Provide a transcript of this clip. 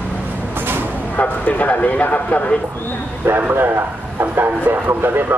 ครับซึ่งขณะนี้นะครับเจ้าหน้าที่ และเมื่อทำการแจกลงกันเรียบร้อย